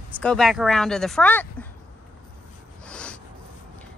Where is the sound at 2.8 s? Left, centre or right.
Centre.